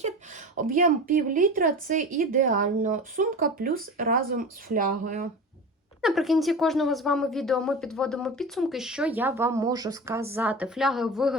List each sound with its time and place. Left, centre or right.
0.5 s speech: right
6.0 s speech: centre